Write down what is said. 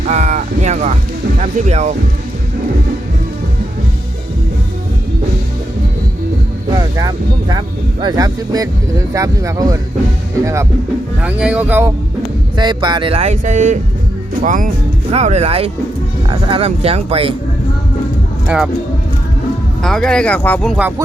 เนี่ยก่อน30 เอว ก็สามทุ่ม330 เมตรถึง30 เมตรเขาเอิ้นนี่นะครับถังใหญ่กว่าเก่า ใส่ปลาได้หลายใส่ ของข้าวได้หลาย อาน้ำแข็งไป นะครับ เอาจะได้กับขอบคุณขอบคุณ